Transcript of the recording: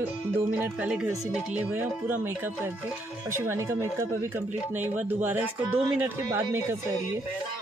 2 minute पहले घर से निकले हुए हैं और पूरा मेकअप करके, और शिवानी का मेकअप अभी कंप्लीट नहीं हुआ, दोबारा इसको 2 मिनट के बाद मेकअप कर रही है।